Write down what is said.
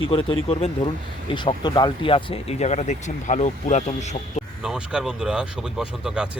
কী করে তৈরি করবেন? ধরুন এই শক্ত ডালটি আছে, এই জায়গাটা দেখছেন ভালো পুরাতন শক্ত। নমস্কার বন্ধুরা, সবুজ বসন্ত গাছে।